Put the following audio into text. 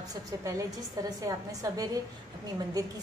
सबसे पहले जिस तरह से आपने सवेरे अपनी मंदिर की।